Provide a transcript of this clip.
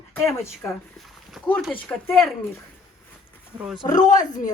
Емочка, курточка, термік. Розмір. Розмір.